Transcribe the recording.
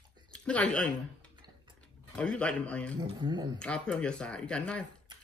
Look at your onion. Oh, you like them onions. Mm-hmm. I'll put it on your side. You got a knife?